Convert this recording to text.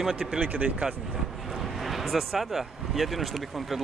Imati prilike da ih kaznite. Za sada, jedino što bih vam predložio